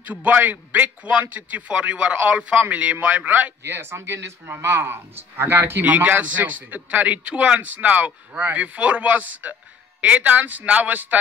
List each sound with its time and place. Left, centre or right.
0.0 s a man's voice: centre